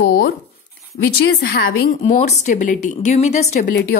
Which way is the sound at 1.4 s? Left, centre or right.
Left.